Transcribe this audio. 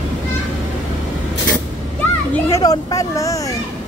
ยิงให้โดนแป้นเลย